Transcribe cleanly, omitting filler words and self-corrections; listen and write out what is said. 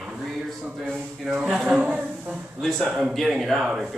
Angry or something, you know? At least I'm getting it out. It